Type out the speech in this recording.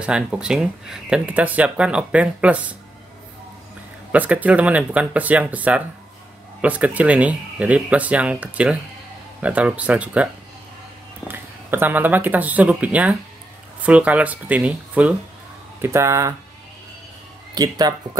Unboxing, dan kita siapkan obeng plus. Plus kecil teman ya, bukan plus yang besar, plus kecil ini. Jadi plus yang kecil, nggak terlalu besar juga. Pertama-tama kita susun Rubiknya full color seperti ini, full. Kita buka.